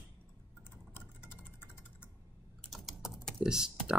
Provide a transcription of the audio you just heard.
This